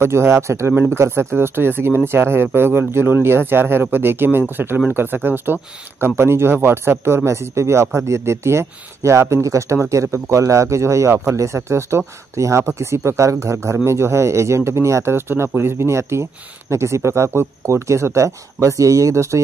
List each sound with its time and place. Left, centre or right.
0.0 s speech: right